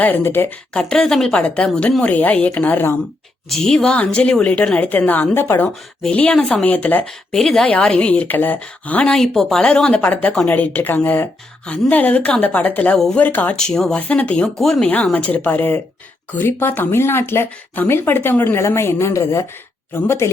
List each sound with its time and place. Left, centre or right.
0.0 s speech: left
0.7 s a woman's voice: centre
3.5 s a woman's voice: centre; by 5.7 s left
6.1 s a woman's voice: centre
7.0 s speech: centre
9.1 s speech: centre
10.0 s a woman's voice: left
13.6 s speech: centre
14.6 s speech: centre
14.8 s a woman's voice: left